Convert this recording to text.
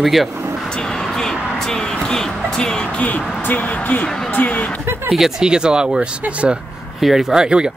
Here we go. Tiki, tiki, tiki, tiki, tiki. He gets a lot worse, so be ready for. All right, here we go.